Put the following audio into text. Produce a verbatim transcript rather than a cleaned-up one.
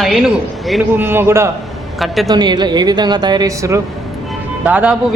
ఏనుగు ఏనుగు బొమ్మ కూడా కట్టెతోని ఏ విధంగా తయారు చేస్తారు దాదాపు.